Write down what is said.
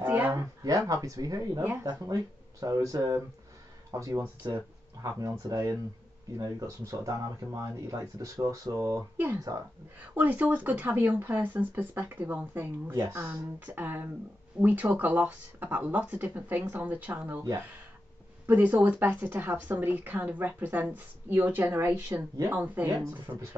Yeah, I'm happy to be here, you know, definitely. So it was, obviously you wanted to have me on today and, you know, you've got some sort of dynamic in mind that you'd like to discuss, or... Yeah. Is that... Well, it's always good to have a young person's perspective on things. Yes. And we talk a lot about lots of different things on the channel. Yeah. But it's always better to have somebody who kind of represents your generation on things. Yeah, it's a different perspective.